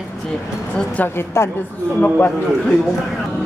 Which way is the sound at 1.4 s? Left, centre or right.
Left.